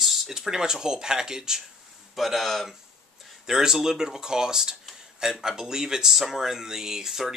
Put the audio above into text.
It's pretty much a whole package, but there is a little bit of a cost. I believe it's somewhere in the $30